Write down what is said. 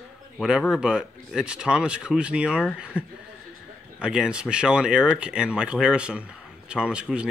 whatever, but it's Thomas Kuzniar against Michelle and Eric and Michael Harrison. Thomas